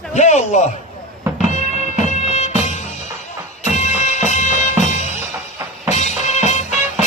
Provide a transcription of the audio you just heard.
Ya Allah!